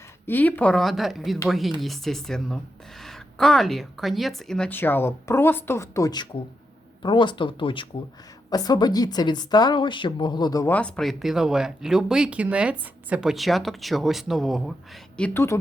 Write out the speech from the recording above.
І порада від богині, естественно. Калі, конец и начало. Просто в точку. Просто в точку. Освободіться від старого, щоб могло до вас прийти нове. Любий кінець — це початок чогось нового. І тут у